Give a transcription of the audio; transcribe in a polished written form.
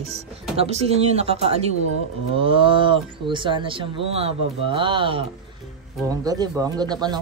Tapos tignan nyo, nakakaaliw oh. Oh, kusa na siyang bumababa. Bongga, diba? Ang ganda pa ng